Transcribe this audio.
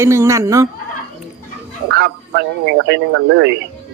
หนึ่งนั่นเนาะ ครับ มันยังก็ใส่หนึ่งนั่นเลย